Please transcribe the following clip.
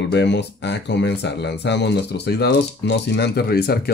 Volvemos a comenzar. Lanzamos nuestros 6 dados, no sin antes revisar qué